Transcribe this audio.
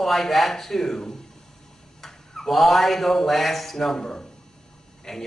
That 2 by the last number. And